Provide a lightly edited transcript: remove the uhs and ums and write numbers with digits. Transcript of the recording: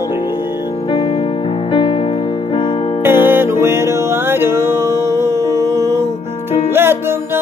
And where do I go to let them know?